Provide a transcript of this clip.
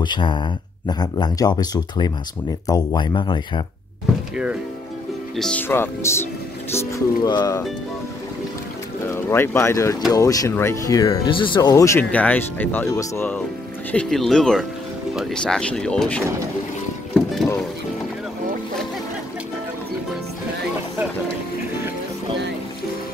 ช้านะครับ หลังจากออกไปสู่ทะเลมหาสมุทรเนี่ยโตไวมากเลยครับ Here, these trucks just pull right by the ocean right here. This is the ocean, guys. I thought it was a river, but it's actually the ocean. Oh.